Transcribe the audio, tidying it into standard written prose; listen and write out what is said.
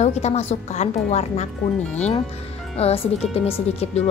Lalu kita masukkan pewarna kuning sedikit demi sedikit dulu.